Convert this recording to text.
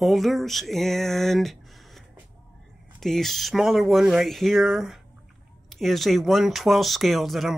Holders, and the smaller one right here is a 1/12 scale that I'm